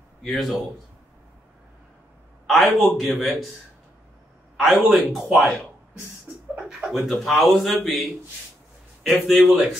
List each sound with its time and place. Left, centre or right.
0.2 s speech: centre
2.4 s a man's voice: centre
4.6 s speech: centre
6.3 s a sound: right
6.7 s speech: centre